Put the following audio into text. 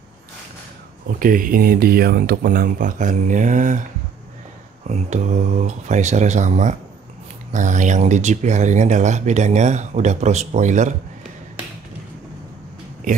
Oke, ini dia untuk penampakannya. Untuk visornya sama. Nah, yang di GPR ini adalah bedanya udah pro spoiler. Ya.